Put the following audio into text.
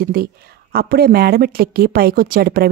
అప్పుడే మేడమెట్లెక్కి పైకొచ్చాడు ప్రవీణ్.